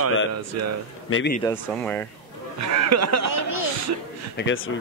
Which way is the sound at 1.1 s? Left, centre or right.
Left.